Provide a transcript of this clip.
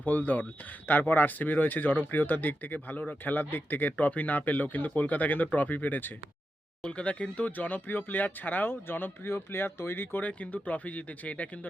সফল দল। তারপর আরসিবি রয়েছে জনপ্রিয়তার দিক থেকে, ভালো খেলার দিক থেকে ট্রফি না পেলেও কিন্তু কলকাতা কিন্তু ট্রফি পেরেছে। কলকাতা কিন্তু জনপ্রিয় প্লেয়ার ছাড়াও জনপ্রিয় প্লেয়ার তৈরি করে কিন্তু ট্রফি জিতেছে, এটা কিন্তু।